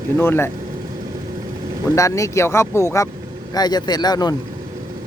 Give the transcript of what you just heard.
อยู่นู่นแหละ คุณดันนี่เกี่ยวข้าวปลูกครับ ใกล้จะเสร็จแล้วนุ่น